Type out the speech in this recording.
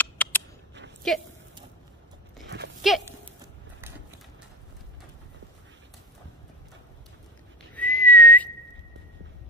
Get. Get.